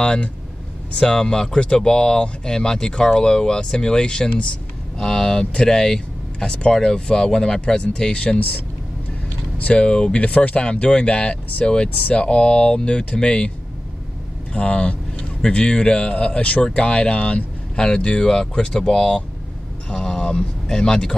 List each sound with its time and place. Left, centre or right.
0.0 s speech: left
9.6 s speech: left
14.5 s speech: left
16.6 s speech: left
18.7 s speech: centre
19.9 s vehicle: left
20.6 s speech: centre